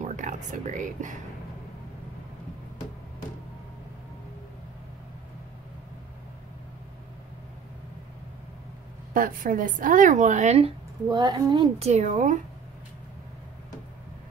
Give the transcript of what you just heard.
Work out so great. But for this other one, what I'm going to do